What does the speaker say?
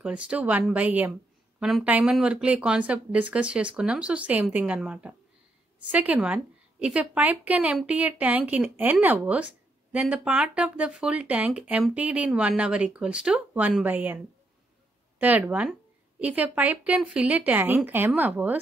Equals to 1 by M. మనం time and వర్క్లో ఈ concept discuss చేసుకున్నాం. So same thing అనమాట. Second one, if a pipe can empty a tank in n hours, then the part of the full tank emptied in 1 hour equals to 1 by n. Third one, if a pipe can fill a tank in m hours,